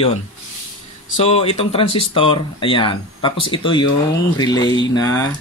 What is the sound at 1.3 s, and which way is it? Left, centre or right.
Speech, centre.